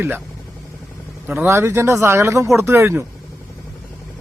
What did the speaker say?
ഇല്ല. പിണറായി വിജയന്റെ സകലതും കൊടുത്തു കഴിഞ്ഞു.